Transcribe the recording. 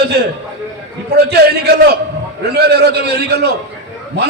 ఇప్పుడు వచ్చే ఎన్నికల్లో 2029 ఎన్నికల్లో మన